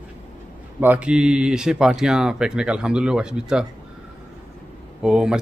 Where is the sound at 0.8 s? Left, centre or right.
Centre.